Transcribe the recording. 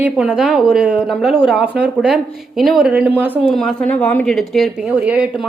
போனால் தான் ஒரு நம்மளால் ஒரு half an hour கூட இன்னும் ஒரு 2 மாதம் 3 மாதம்னா வாமிட் எடுத்துகிட்டே இருப்பீங்க. ஒரு 7-8.